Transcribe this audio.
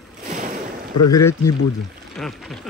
Проверять не будем.